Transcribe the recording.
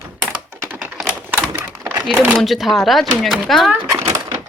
이름 뭔지 다 알아, 준영이가?